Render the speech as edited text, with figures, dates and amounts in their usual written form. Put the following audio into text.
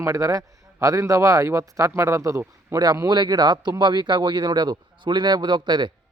ಮಾಡಿದ್ದಾರೆ. ಅದರಿಂದವ ಇವತ್ತು ಸ್ಟಾರ್ಟ್ ಮಾಡಿರೋಂಥದ್ದು. ನೋಡಿ, ಆ ಮೂಲೆ ಗಿಡ ತುಂಬ ವೀಕಾಗಿ ಹೋಗಿದೆ ನೋಡಿ, ಅದು ಸುಳಿನೇ ಹೋಗ್ತಾ ಇದೆ.